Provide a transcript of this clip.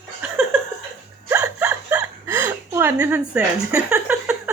อ้วนนี่มันแสบ